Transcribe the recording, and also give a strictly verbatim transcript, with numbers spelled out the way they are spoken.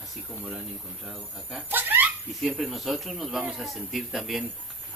Así como lo han encontrado acá. Y siempre nosotros nos vamos a sentir también.